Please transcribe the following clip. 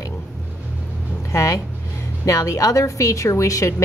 Okay. Now the other feature we should